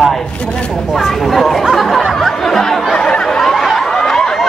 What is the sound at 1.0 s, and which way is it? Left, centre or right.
Chatter, centre.